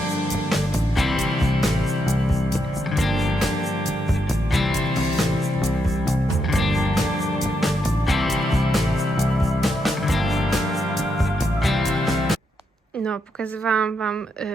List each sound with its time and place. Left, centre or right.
0.5 s music: centre
3.0 s music: centre
4.5 s music: centre
11.6 s music: centre
13.7 s a woman's voice: centre